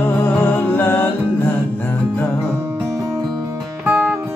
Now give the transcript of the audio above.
La la la la.